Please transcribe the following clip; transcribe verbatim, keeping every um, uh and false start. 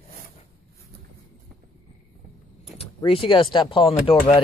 Reese, you gotta stop pawing the door, buddy.